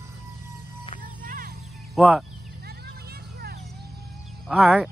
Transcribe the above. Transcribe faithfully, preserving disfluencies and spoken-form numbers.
What? All right.